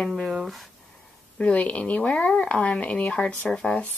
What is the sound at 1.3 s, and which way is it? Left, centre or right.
Speech, left.